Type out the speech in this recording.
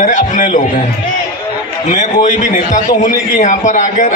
मेरे अपने लोग हैं। मैं कोई भी नेता तो हूं नहीं कि यहाँ पर आकर।